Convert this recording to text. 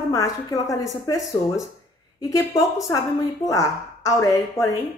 Mágico que localiza pessoas e que pouco sabe manipular. Aurélie, porém,